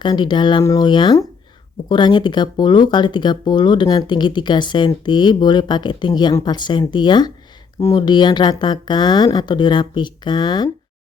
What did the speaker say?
Di dalam loyang, ukurannya 30 kali 30 dengan tinggi 3 cm, boleh pakai tinggi yang 4 cm ya. Kemudian ratakan atau dirapihkan.